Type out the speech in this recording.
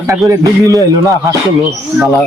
করে ডিগ্রি লইলো না, ফার্স্ট করলো বালা।